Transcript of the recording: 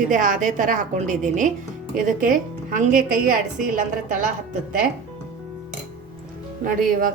ಇದೆ ಅದೇ ಥರ ಹಾಕ್ಕೊಂಡಿದ್ದೀನಿ. ಇದಕ್ಕೆ ಹಾಗೆ ಕೈ ಆಡಿಸಿ, ಇಲ್ಲಾಂದರೆ ತಳ ಹತ್ತುತ್ತೆ ನೋಡಿ. ಇವಾಗ.